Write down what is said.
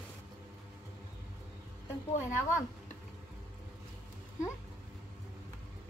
តឹងពោះឯណាកូន?